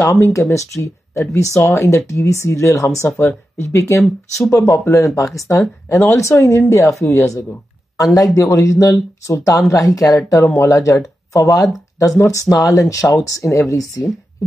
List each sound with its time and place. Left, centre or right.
0.0 s speech: left
0.3 s speech: left
3.1 s speech: left
5.9 s speech: left
6.1 s speech: left
8.0 s speech: left